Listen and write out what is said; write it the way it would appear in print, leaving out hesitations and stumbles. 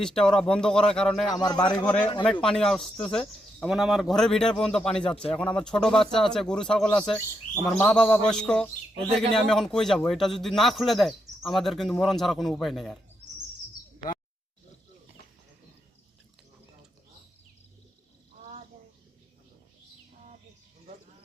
ব্রিজটা ওরা বন্ধ করার কারণে আমার বাড়ি ঘরে অনেক পানি আসতেছে, এমন আমার ঘরের ভিতর পর্যন্ত পানি যাচ্ছে। এখন আমার ছোট বাচ্চা আছে, গরু ছাগল আছে, আমার মা বাবা বয়স্ক, এদেরকে নিয়ে আমি এখন কই যাব? এটা যদি না খুলে দেয় আমাদের কিন্তু মরণ ছাড়া কোনো উপায় নেই আর।